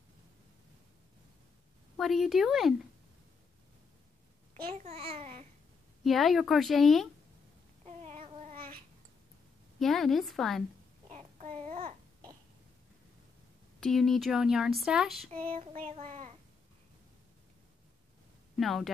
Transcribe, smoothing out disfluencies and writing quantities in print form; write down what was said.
What are you doing? Yeah, you're crocheting? Yeah, it is fun. Do you need your own yarn stash? No,